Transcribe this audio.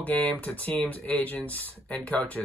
Game to teams, agents, and coaches.